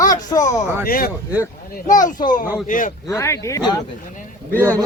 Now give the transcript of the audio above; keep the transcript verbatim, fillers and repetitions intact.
આઠસો એક. નવસો. નવસો એક. બે.